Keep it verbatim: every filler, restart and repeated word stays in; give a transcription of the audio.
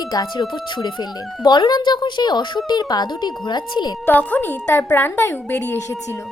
গাছের ওপর ছুঁড়ে ফেললেন। বলরাম যখন সেই অসুরটির পা দুটি ঘোরাচ্ছিলেন, তখনই তার প্রাণবায়ু বেরিয়ে এসেছিল।